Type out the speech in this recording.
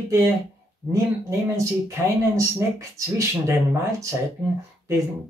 Bitte nehmen Sie keinen Snack zwischen den Mahlzeiten, denn